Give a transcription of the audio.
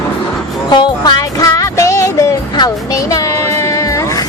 โคควายขาเบ้เดินเข้าในนา